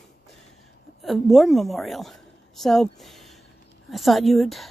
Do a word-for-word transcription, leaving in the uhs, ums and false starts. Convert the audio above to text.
War Memorial. So I thought you would.